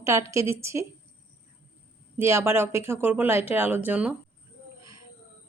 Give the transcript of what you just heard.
আটকে দিচ্ছি, দিয়ে আবার অপেক্ষা করব লাইটের আলোর জন্য।